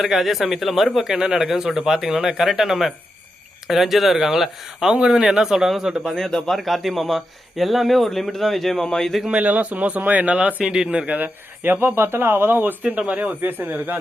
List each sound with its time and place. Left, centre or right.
0.0 s a man's voice: centre
6.0 s a man's voice: centre
9.2 s speech: right
13.0 s speech: right